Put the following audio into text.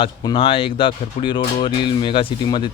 आज पुन्हा एकदा खरपुडी रोडवरील मेगा सिटीमध्ये.